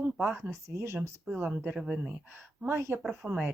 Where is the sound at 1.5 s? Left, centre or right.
Right.